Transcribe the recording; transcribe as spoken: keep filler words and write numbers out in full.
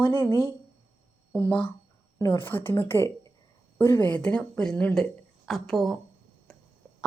മോനെ നീ. ഉമ്മ, നൂർ ഫാത്തിമക്ക് ഒരു വേദന വരുന്നുണ്ട്. അപ്പോൾ.